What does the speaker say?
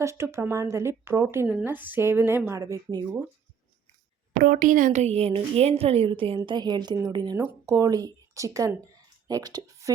ಸಾಕಷ್ಟು ಪ್ರಮಾಣದಲ್ಲಿ ಪ್ರೋಟೀನನ್ನು ಸೇವನೆ ಮಾಡಬೇಕು ನೀವು. ಪ್ರೋಟೀನ್ ಅಂದರೆ ಏನು, ಏನರಲ್ಲಿ ಇರುತ್ತೆ ಅಂತ ಹೇಳ್ತೀನಿ ನೋಡಿ ನಾನು. ಕೋಳಿ, ಚಿಕನ್, ನೆಕ್ಸ್ಟ್.